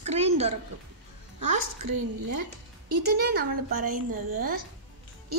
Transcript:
Screen തുറക്കും. ആ സ്ക്രീനിൽ ഇതിനെ നമ്മൾ പറയുന്നത്.